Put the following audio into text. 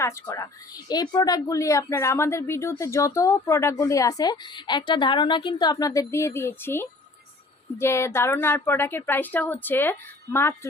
কাজ করা। এই প্রোডাক্টগুলি আপনারা আমাদের ভিডিওতে যত প্রোডাক্টগুলি আছে একটা ধারণা কিন্তু আপনাদের দিয়ে দিয়েছি যে ধারণার প্রোডাক্টের প্রাইসটা হচ্ছে মাত্র।